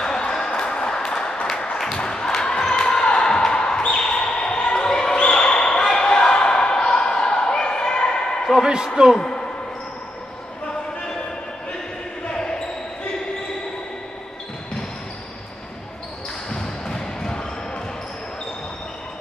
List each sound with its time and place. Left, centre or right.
0.0 s a sound: centre
0.5 s music: left
2.0 s basketball bounce: centre
8.5 s a man's voice: centre
9.2 s speech: left
12.3 s basketball bounce: left
16.4 s basketball bounce: centre